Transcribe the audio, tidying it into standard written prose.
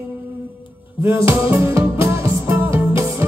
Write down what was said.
There's a little black spot on the